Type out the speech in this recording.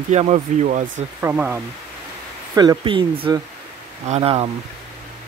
Of my viewers from Philippines, and.